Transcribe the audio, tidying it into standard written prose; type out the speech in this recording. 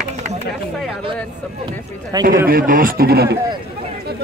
I say I learn something every day. Thank you. دوست جنہاں دے۔